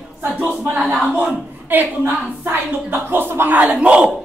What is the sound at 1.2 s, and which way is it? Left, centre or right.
Speech, right.